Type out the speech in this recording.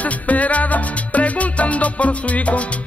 Desesperada, preguntando por su hijo.